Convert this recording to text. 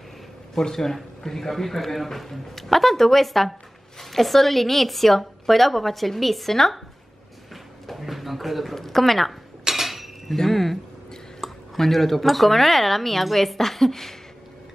Porzione, che si capisca che è una porzione. Ma tanto questa è solo l'inizio. Poi dopo faccio il bis, no? Non credo proprio. Come no? Vediamo. Mangio la tua porzione. Ma come, non era la mia questa?